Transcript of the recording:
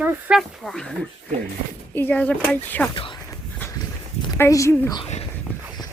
Światła. Idę zapalić światło. Ale zimno.